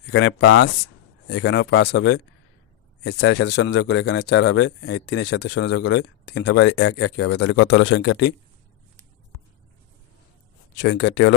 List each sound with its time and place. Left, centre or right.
0.0 s speech: left
10.8 s speech: left